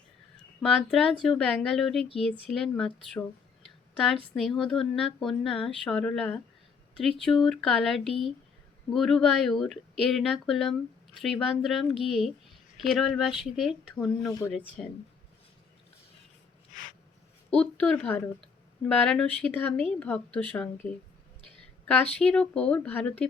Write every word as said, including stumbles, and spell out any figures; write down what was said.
মাদ্রাজ ও ব্যাঙ্গালোরে গিয়েছিলেন মাত্র। তাঁর স্নেহধন্যা কন্যা সরলা ত্রিচূর, কালাডি, গুরুবায়ুর, এর্নাকুলম, ত্রিবান্দ্রম গিয়ে কেরলবাসীদের ধন্য করেছেন। উত্তর ভারত, বারাণসী ধামে ভক্ত সঙ্গে। কাশীর ওপর ভারতে।